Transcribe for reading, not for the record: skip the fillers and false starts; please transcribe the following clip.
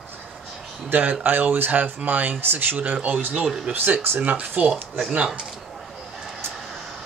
that I always have my six shooter always loaded with 6 and not 4 like now.